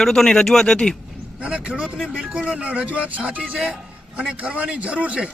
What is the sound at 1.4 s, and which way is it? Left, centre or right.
Speech, right.